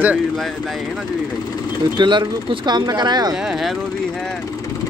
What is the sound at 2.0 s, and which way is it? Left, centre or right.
Speech, right.